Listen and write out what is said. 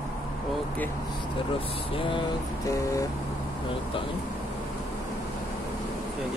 Okey, seterusnya kita letak ni. Okey.